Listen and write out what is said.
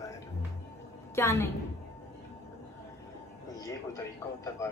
क्या नहीं? ये कोई तरीका होता है?